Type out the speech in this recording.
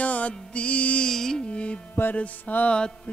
دی برسات۔